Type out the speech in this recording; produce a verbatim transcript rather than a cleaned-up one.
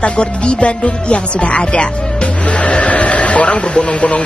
Batagor di Bandung yang sudah ada. Orang berbondong-bondong.